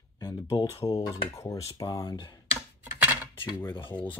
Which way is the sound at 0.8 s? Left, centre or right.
Left.